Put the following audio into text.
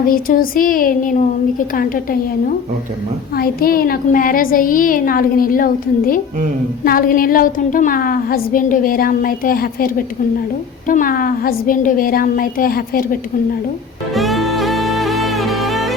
అది చూసి నేను మీకు కాంటాక్ట్ అయ్యాను. ఓకే అమ్మా. అయితే నాకు మ్యారేజ్ అయ్యి 4 నెలలు అవుతుంది. 4 నెలలు అవుతుంటే మా హస్బెండ్ వేరే అమ్మాయితో అఫైర్ పెట్టుకున్నాడు. మా హస్బెండ్ వేరే అమ్మాయితో అఫైర్ పెట్టుకున్నాడు.